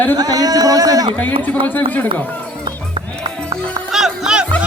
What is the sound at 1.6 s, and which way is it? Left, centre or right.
Speech, left.